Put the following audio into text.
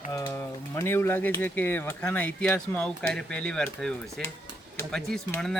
મને એવું લાગે છે કે વખાના ઇતિહાસમાં આવું કાર્ય પહેલી વાર થયું હશે કે 25 મણના.